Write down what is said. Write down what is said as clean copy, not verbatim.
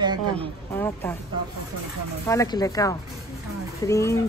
Ó, ah, tá. Olha que legal. 30.